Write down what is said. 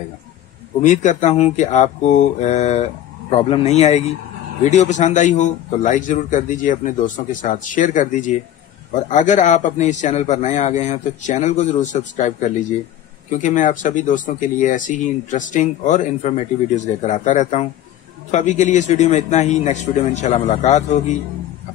उम्मीद करता हूं कि आपको प्रॉब्लम नहीं आएगी। वीडियो पसंद आई हो तो लाइक ज़रूर कर दीजिए, अपने दोस्तों के साथ शेयर कर दीजिए और अगर आप अपने इस चैनल पर नए आ गए हैं तो चैनल को ज़रूर सब्सक्राइब कर लीजिए, क्योंकि मैं आप सभी दोस्तों के लिए ऐसी ही इंटरेस्टिंग और इन्फॉर्मेटिव वीडियोस लेकर आता रहता हूं। तो अभी के लिए इस वीडियो में इतना ही। नेक्स्ट वीडियो में इंशाल्लाह मुलाकात होगी।